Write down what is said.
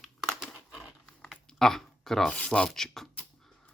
А, красавчик.